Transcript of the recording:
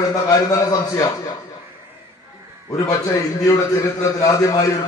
എന്ന കാര്യം തന്നെ സംശയമാണ്. ഒരു പക്ഷേ ഇന്ത്യയുടെ ചരിത്രത്തിൽ ആദ്യമായി ഒരു